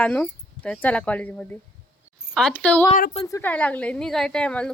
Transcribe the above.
आणू. तर चला कॉलेजमध्ये. आता वारं पण सुटायला लागलंय, निघाय टायमाला.